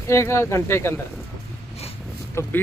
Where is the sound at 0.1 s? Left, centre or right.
Left.